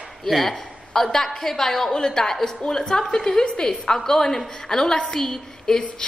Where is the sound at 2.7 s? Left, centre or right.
Left.